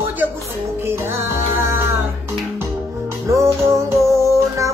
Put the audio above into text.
Gye gusookera n'obwongo.